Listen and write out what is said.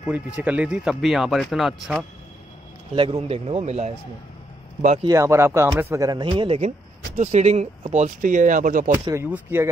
पूरी पीछे कर ली थी, तब भी यहाँ पर इतना अच्छा लेग रूम देखने को मिला है इसमें। बाकी यहाँ पर आपका आर्मरेस्ट वगैरह नहीं है, लेकिन जो सीटिंग अपॉल्स्ट्री है, यहाँ पर जो अपॉल्स्ट्री का यूज़ किया गया।